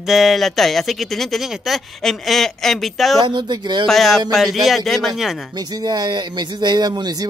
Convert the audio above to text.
la tarde. Así que Tilín, Tilín está invitado Ya no te creo. Para el día de mañana. Me hiciste ir al municipio.